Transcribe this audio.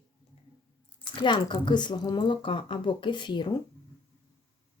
Склянка кислого молока або кефіру.